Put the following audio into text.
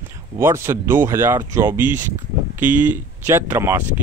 वर्ष 2024 की चैत्र मास की।